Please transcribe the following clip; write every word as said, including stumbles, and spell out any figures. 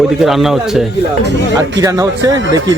ওইদিকে রান্না হচ্ছে। আর কি রান্না হচ্ছে দেখি।